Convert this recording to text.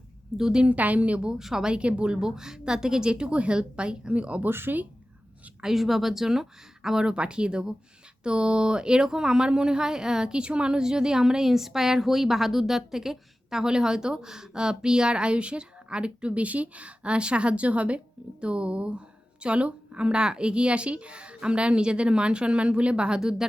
দুদিন টাইম নেব, সবাইকে বলবো, তার থেকে যেটুকু হেল্প পাই আমি অবশ্যই আয়ুষ বাবার জন্য আবারও পাঠিয়ে দেবো। তো এরকম আমার মনে হয় কিছু মানুষ যদি আমরা ইন্সপায়ার হই বাহাদুরদার থেকে, তাহলে হয়তো প্রিয়ার আয়ুষের আর একটু বেশি সাহায্য হবে। তো চলো আমরা এগিয়ে আসি, আমরা নিজেদের মান সম্মান ভুলে বাহাদুরদার।